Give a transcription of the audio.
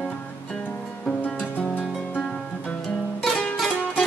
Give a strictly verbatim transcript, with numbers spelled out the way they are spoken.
(no speech)